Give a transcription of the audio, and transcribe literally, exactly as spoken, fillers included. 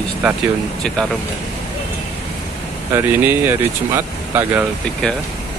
Stadion Citarum ya. Hari ini hari Jumat tanggal tiga.